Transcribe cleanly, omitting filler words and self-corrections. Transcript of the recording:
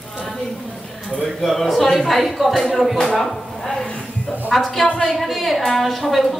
Sorry ভাই, কথা interrupt করলাম। আজকে আমরা এখানে সবাই।